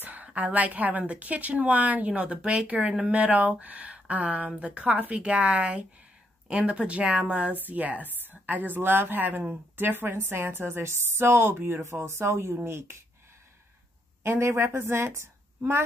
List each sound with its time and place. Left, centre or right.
0.0 s a woman's voice: right
14.2 s a woman's voice: right